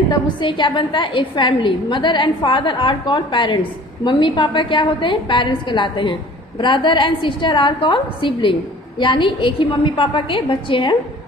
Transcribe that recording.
तब उससे क्या बनता है? A family. Mother and father are called parents. Mummy papa क्या होते हैं? पेरेंट्स कहलाते हैं। Brother and sister are called sibling, यानी एक ही मम्मी पापा के बच्चे हैं।